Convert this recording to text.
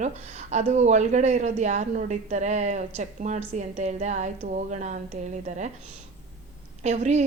ಅದು ಒಳಗಡೆ ಇರೋದು ಯಾರು ನೋಡಿರ್ತಾರೆ, ಚೆಕ್ ಮಾಡಿಸಿ ಅಂತ ಹೇಳಿದೆ. ಆಯಿತು ಹೋಗೋಣ ಅಂತ ಹೇಳಿದ್ದಾರೆ. ಎವ್ರಿ.